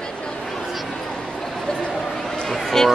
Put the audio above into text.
Before.